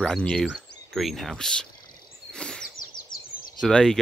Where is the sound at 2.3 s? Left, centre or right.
Centre.